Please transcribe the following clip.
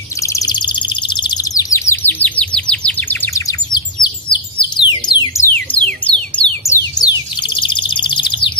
(no speech)